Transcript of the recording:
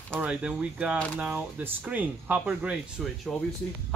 All right, then we got now the screen, hopper grade switch, obviously.